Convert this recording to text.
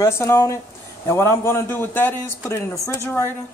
Dressing on it. And what I'm going to do with that is put it in the refrigerator.